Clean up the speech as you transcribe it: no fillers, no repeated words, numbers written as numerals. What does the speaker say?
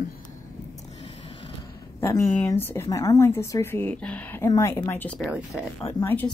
That means if my arm length is 3 feet, it might just barely fit. It might just